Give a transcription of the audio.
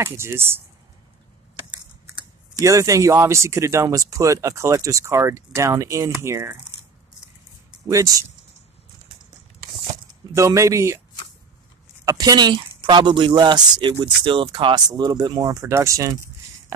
Packages. The other thing you obviously could have done was put a collector's card down in here, which, though maybe a penny, probably less, it would still have cost a little bit more in production.